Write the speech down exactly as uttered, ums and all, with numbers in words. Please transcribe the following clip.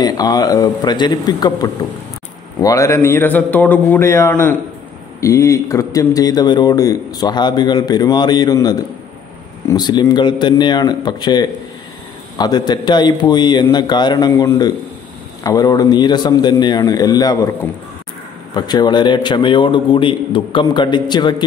പ്രചരിപ്പിക്കപ്പെട്ടു. വളരെ നീരസത്തോടുകൂടെയാണ് ഈ കൃത്യം ചെയ്തവരോട് സ്വഹാബികൾ പെരുമാറിയിരുന്നത്. മുസ്ലിംകൾ തന്നെയാണ്, പക്ഷേ അത് തെറ്റായിപ്പോയി എന്ന കാരണം കൊണ്ട് അവരോട് നീരസം തന്നെയാണ് എല്ലാവർക്കും. പക്ഷേ വളരെ ക്ഷമയോടുകൂടി ദുഃഖം കടിച്ചിറക്കി.